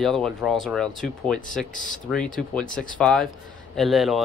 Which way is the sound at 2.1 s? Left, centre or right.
Centre.